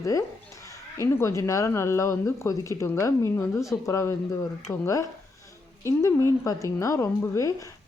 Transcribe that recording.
இன்னும் கொஞ்சம் நேரம் நல்லா வந்து கொதிக்கட்டுங்க. மீன் வந்து சூப்பராக வெந்து வரட்டுங்க. இந்த மீன் பார்த்திங்கன்னா ரொம்பவே